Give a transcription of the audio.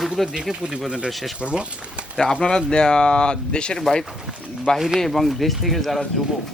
গরুগুলো দেখে প্রতিবেদনটা শেষ করব। তা আপনারা দেশের বাইরে এবং দেশ থেকে যারা যুবক।